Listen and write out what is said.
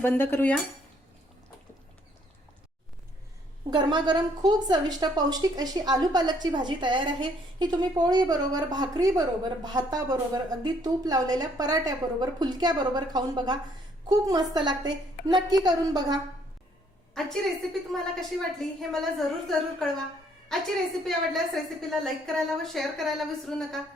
बंद करूया. गरमागरम खूप चविष्ट पौष्टिक अशी आलू पालकची भाजी तयार आहे. ही तुम्ही पोळीबरोबर, भाकरीबरोबर, भाताबरोबर, अगदी तूप लावलेल्या पराठ्याबरोबर, फुलक्याबरोबर खाऊन बघा, खूप मस्त लागते. नक्की करून बघा. आजची रेसिपी तुम्हाला कशी वाटली हे मला जरूर जरूर कळवा. आजची रेसिपी आवडल्यास रेसिपीला लाईक करायला व शेअर करायला विसरू नका.